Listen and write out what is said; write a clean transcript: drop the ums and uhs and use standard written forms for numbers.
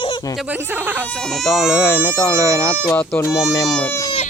จะเบิ่งสว่างส ไม่ต้องเลยไม่ต้องเลยนะ ตัวตนมอมแมมหมด